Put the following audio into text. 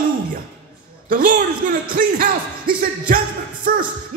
Hallelujah. The Lord is going to clean house. He said, judgment first.